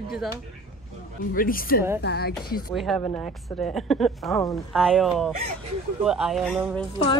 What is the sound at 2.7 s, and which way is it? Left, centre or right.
Speech, centre.